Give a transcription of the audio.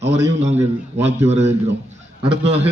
அவரையும் நாங்கள் வாழ்த்தி வரவேற்கிறோம். அடுத்ததாக.